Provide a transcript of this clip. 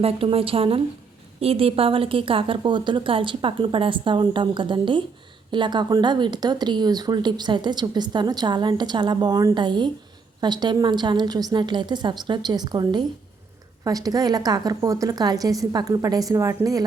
Back to my channel. ఈ దీపావళికి కాకర పోతులు కాల్చి పక్కన పడేస్తూ ఉంటాం కదండి. ఇలా కాకుండా వీటితో 3 యూజ్ఫుల్ టిప్స్ అయితే చూపిస్తాను. చాలా అంటే చాలా బాగుంటాయి. ఫస్ట్ టైం మన ఛానల్ చూసినట్లయితే సబ్స్క్రైబ్ చేసుకోండి. ఫస్ట్గా ఇలా కాకర పోతులు కాల్చేసి పక్కన పడేసిన వాటిని ఇలా